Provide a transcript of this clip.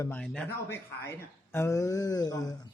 ใหม่ๆนะ แต่ถ้าเอาไปขายเนี่ย เออ